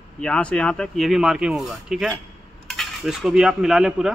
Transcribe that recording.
यहाँ से यहाँ तक ये भी मार्किंग होगा, ठीक है। तो इसको भी आप मिला लें पूरा।